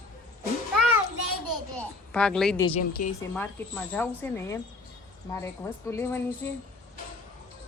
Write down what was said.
ભાગ લઈ દેજે એમ કહે છે. માર્કેટમાં જવું છે ને એમ મારે એક વસ્તુ લેવાની છે.